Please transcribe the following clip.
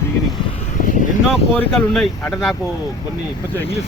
ఎన్నో కోరికలు ఉన్నాయి. అంటే నాకు కొన్ని కొంచెం ఇంగ్లీష్.